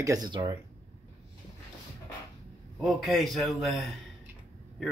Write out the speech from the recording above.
I guess it's all right. Okay, so here.